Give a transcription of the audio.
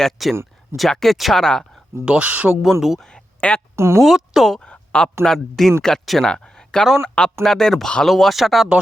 যাচ্ছেন, যাকে ছাড়া দর্শক বন্ধু এক মুহূর্ত আপনার দিন কাটছে না। কারণ আপনাদের ভালোবাসাটা।